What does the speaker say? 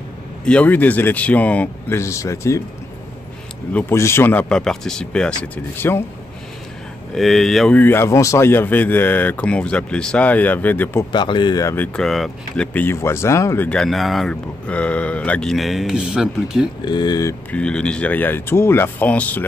Il y a eu des élections législatives. L'opposition n'a pas participé à cette élection. Et il y a eu, avant ça, il y avait des, comment vous appelez ça, il y avait des pourparlers avec les pays voisins, le Ghana, la Guinée. Qui se sont impliqués. Et puis le Nigeria et tout. La France.